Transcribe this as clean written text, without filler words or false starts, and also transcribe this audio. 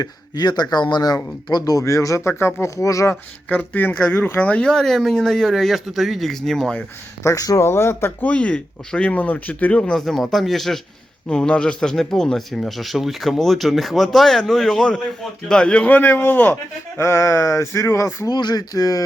Є така в мене подобія, вже така похожа картинка. Віруха наярює мені наярює, я ж тут відік знімаю. Так що, але такої, що іменно в чотирьох нас нема. Там є ще ж, ну, у нас же ж це ж не повна сім'я, що Шелудька молодшого не вистачає, ну його, да, його не було. Серега служить.